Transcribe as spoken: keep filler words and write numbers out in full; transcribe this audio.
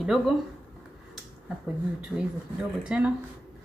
Kidogo hapo juu tu hivyo kidogo tena.